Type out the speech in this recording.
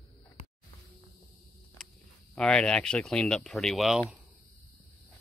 Alright, it actually cleaned up pretty well.